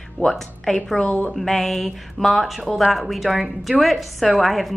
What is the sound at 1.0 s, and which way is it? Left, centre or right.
Speech, left.